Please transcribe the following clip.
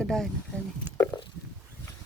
ก็ได้นะคะนี่